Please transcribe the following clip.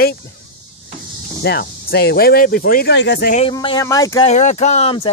Now, say, wait, wait, before you go, you gotta say, hey, Aunt Micah, here I come. Say,